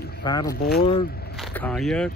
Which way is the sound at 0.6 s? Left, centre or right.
Left.